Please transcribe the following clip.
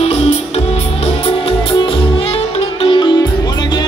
Once again.